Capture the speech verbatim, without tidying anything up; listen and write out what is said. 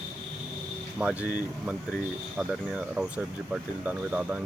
माजी मंत्री आदरणीय रावसाहेबजी पाटील दानवे दादा.